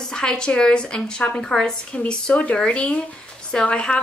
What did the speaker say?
Highchairs and shopping carts can be so dirty, so I have